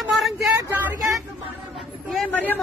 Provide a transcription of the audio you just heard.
औरंगजेब जा रही है ये मरियम।